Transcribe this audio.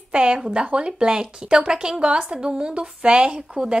Ferro, da Holly Black. Então, para quem gosta do mundo férrico,